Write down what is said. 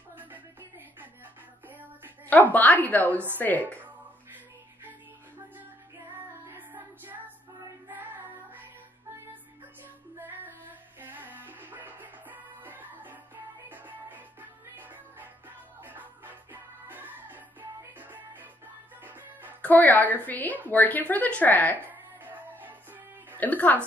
Her body though is sick. Choreography, working for the track, and the concept.